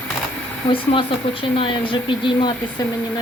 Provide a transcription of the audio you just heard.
Ось маса починає вже підійматися мені.